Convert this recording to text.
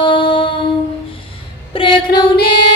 ព្រះក្នុងនា